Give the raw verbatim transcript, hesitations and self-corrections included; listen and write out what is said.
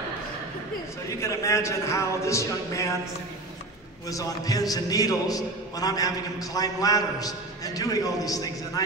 So you can imagine how this young man was on pins and needles when I'm having him climb ladders and doing all these things. And I